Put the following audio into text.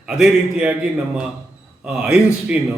ಅದೇ ರೀತಿಯಾಗಿ ನಮ್ಮ ಐನ್ಸ್ಟೀನ್.